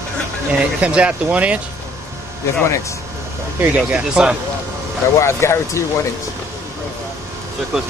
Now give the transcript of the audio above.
And it comes out to 1 inch? Yes, 1 inch. Here you go, guys. Hold on. That way I guarantee 1 inch.